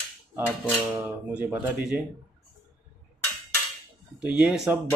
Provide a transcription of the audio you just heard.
आप मुझे बता दीजिए। तो ये सब।